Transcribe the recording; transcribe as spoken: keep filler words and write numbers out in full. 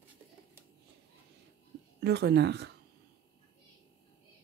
Le renard.